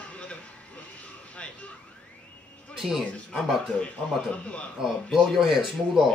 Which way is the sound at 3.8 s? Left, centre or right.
Left.